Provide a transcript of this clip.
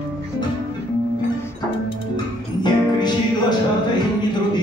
Не кричи, глашатай, не труби.